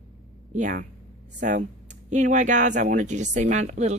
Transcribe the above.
Yeah. So, anyway, guys, I wanted you to see my little